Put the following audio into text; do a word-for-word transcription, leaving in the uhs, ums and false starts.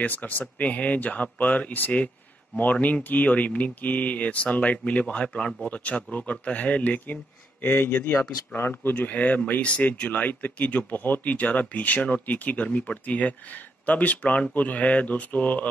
Place कर सकते हैं जहां पर इसे मॉर्निंग की और इवनिंग की सनलाइट मिले, वहाँ प्लांट बहुत अच्छा ग्रो करता है। लेकिन यदि आप इस प्लांट को जो है मई से जुलाई तक की जो बहुत ही ज़्यादा भीषण और तीखी गर्मी पड़ती है, तब इस प्लांट को जो है दोस्तों।